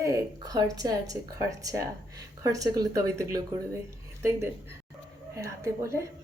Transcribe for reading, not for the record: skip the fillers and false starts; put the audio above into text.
খরচা আছে, খরচা খরচা করলে তবেই তো গ্লো করবে, তাই না? রাতে বলে।